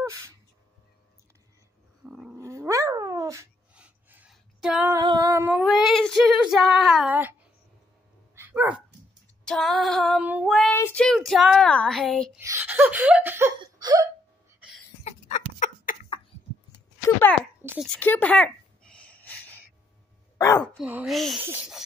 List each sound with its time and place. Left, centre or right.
2.0 s cat: centre
4.9 s female singing: centre
8.4 s dog: centre
9.4 s child singing: centre
10.8 s speech: centre
12.4 s laughter: centre
13.6 s a sound: centre
15.0 s chicken: left
17.6 s a child's voice: centre
17.8 s a sound: centre
20.3 s speech: centre
20.7 s speech: centre